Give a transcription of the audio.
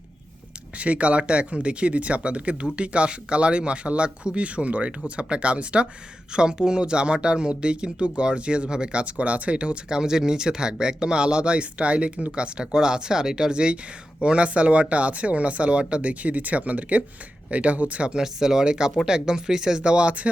সেই কালারটা এখন দেখিয়ে দিচ্ছি আপনাদেরকে। দুটি কালারই মাশাআল্লাহ খুবই সুন্দর। এটা হচ্ছে আপনার কামিজটা, সম্পূর্ণ জামাটার মধ্যেই কিন্তু গর্জিয়াসভাবে কাজ করা আছে। এটা হচ্ছে কামিজের নিচে থাকবে, একদম আলাদা স্টাইলে কিন্তু কাজটা করা আছে। আর এটার যেই ওড়না সালোয়ারটা আছে, ওড়না সালোয়ারটা দেখিয়ে দিচ্ছি আপনাদেরকে। এটা হচ্ছে আপনার সালোয়ারের কাপড়টা একদম ফ্রি সাইজ দেওয়া আছে।